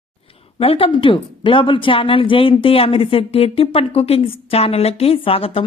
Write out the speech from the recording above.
Welcome to global channel Jayanthi Amirisetti tip and cooking ఛానల్కి స్వాగతం.